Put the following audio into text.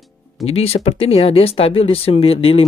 Jadi seperti ini ya, dia stabil di